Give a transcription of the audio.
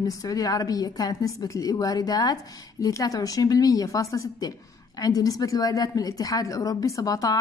من السعودية العربية كانت نسبة الواردات ل 23.6%. عندي نسبة الواردات من الاتحاد الأوروبي 17.